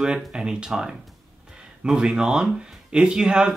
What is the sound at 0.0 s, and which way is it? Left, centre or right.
Speech, centre.